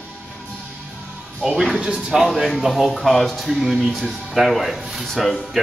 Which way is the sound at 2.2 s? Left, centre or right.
Centre.